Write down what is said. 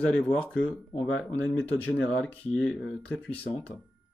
Vous allez voir qu'on a une méthode générale qui est très puissante.